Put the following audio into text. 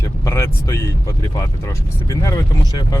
Предстоїть потріпати трошки собі нерви, тому що я впевнений,